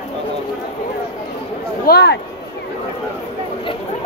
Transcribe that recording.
Влад!